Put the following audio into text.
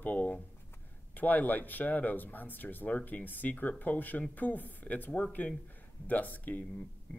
Twilight shadows, monsters lurking, secret potion, poof, it's working. Dusky.